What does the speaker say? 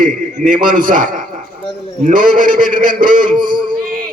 नियमानुसार. Nobody better than rules.